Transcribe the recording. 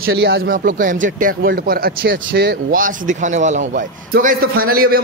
चलिए आज मैं आप लोग को MJ take world पर अच्छे अच्छे वॉच दिखाने वाला हूँ भाई। तो गाइस तो फाइनली अभी हम